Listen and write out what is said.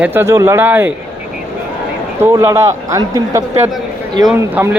याचा जो लढा आहे तो लढा अंतिम टप्प्यात येऊन थांबले.